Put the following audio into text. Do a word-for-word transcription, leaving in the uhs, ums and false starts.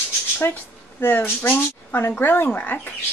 Put the ring on a grilling rack.